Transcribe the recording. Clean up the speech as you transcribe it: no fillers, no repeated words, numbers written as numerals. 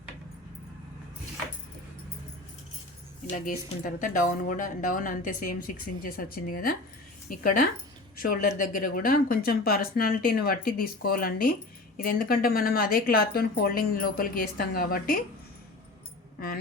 ఇలా గీసుకున్న తర్వాత డౌన్ కూడా, డౌన్ అంతే సేమ్ 6 ఇంచెస్ వచ్చింది కదా. ఇక్కడ షోల్డర్ దగ్గర కూడా కొంచెం పర్సనాలిటీని బట్టి తీసుకోవాలండి ఇది, ఎందుకంటే మనం అదే క్లాత్తో ఫోల్డింగ్ లోపలికి వేస్తాం కాబట్టి.